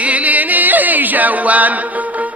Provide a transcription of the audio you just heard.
Ilin ijawan.